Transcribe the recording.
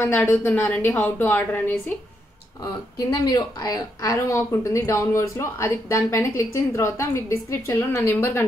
మంది అడుగుతున్నారండి how to order అనేసి. కింద మీరు ఆరో మార్క్ ఉంటుంది డౌన్వర్డ్స్లో, అది దానిపైన క్లిక్ చేసిన తర్వాత మీకు డిస్క్రిప్షన్లో నా నెంబర్.